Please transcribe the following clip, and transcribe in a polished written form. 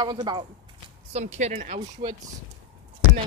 That one's about some kid in Auschwitz, and then.